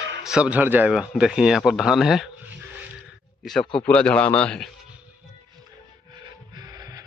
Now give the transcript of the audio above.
सब झड़ जाएगा। देखिए यहाँ पर धान है, ये सबको पूरा झड़ाना है।